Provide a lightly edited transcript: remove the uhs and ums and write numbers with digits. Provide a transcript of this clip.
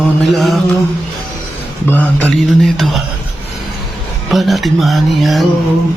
Nila ako. Ba, ang talino nito. Ba natin maani yan?